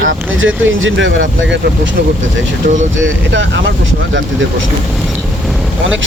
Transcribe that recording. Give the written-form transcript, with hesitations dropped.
আপনি যেহেতু engine driver, আপনাকে একটা প্রশ্ন করতে চাই। সেটা হলো যে, এটা আমার প্রশ্ন না, যাত্রীদের প্রশ্ন। অনেক।